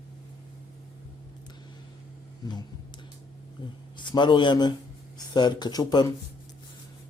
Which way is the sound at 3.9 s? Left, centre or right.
Centre.